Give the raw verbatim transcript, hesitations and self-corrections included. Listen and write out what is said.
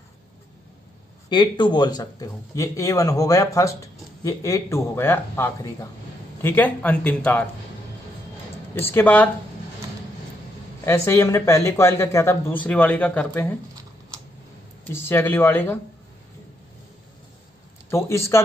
ए to बोल सकते हो। ये ए वन हो गया फर्स्ट, ये ए टू हो गया आखिरी का, ठीक है, अंतिम तार। इसके बाद ऐसे ही हमने पहली कॉइल का किया था, अब दूसरी वाली का करते हैं, इससे अगली वाली का। तो इसका।